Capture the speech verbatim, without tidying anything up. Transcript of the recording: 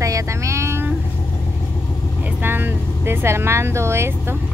Allá también están desarmando esto.